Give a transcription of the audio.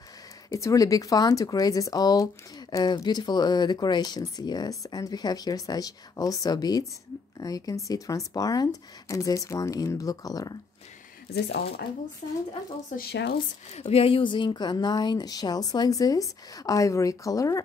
It's really big fun to create this all beautiful decorations, yes. And we have here such also beads. You can see transparent, and this one in blue color. This all I will send, and also shells. We are using 9 shells like this, ivory color.